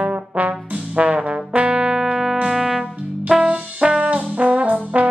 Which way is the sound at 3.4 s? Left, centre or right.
Right.